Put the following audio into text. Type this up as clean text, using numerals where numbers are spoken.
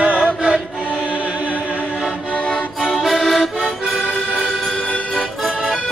Кальтин.